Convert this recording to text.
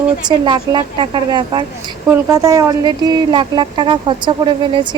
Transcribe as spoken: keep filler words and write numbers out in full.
হচ্ছে লাখ লাখ টাকার ব্যাপার। কলকাতায় অলরেডি লাখ লাখ টাকা খরচা করে ফেলেছি।